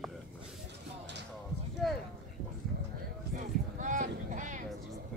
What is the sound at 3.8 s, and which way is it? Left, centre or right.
Boat, right.